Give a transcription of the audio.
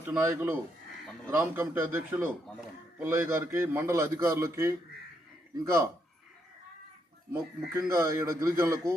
నాయకులు, గ్రామ కమిటీ అధ్యక్షులు పుల్లయ్య గారికి, మండల అధికారులకి, ఇంకా ముఖ్యంగా ఇక్కడ గిరిజనులకు.